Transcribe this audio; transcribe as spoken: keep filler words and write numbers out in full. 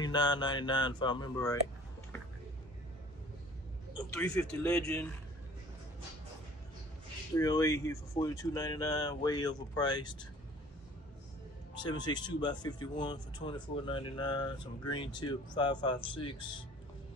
Nine ninety-nine if I remember right. three fifty Legend. three oh eight here for forty-two ninety-nine, way overpriced. seven six two by fifty-one for twenty-four ninety-nine. Some green tip five five six.